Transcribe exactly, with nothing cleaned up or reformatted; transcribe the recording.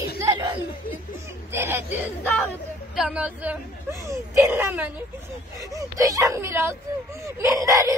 Şehitlər ölməyib, diridir, sağdır. Anası, dinlə məni. Düşün biraz. Minlər.